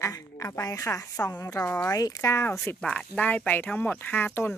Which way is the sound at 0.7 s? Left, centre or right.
Left.